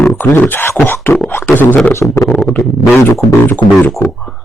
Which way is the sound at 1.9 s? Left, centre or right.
Left.